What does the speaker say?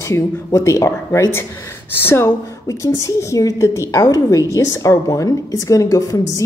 To what they are, right? So we can see here that the outer radius, R1, is going to go from